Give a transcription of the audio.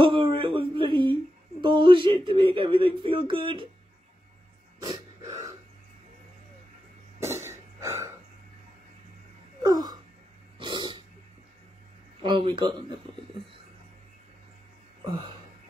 Cover it with bloody bullshit to make everything feel good. Oh. Oh my god, I'll never like this. Oh.